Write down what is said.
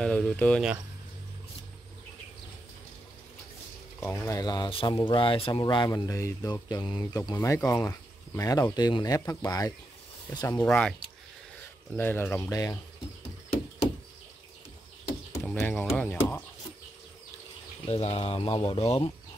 Đây là đuôi tưa nha. Còn cái này là samurai. Samurai mình thì được chừng chục mười mấy con à. Mẻ đầu tiên mình ép thất bại cái samurai. Bên đây là rồng đen. Rồng đen còn rất là nhỏ. Đây là mau bò đốm.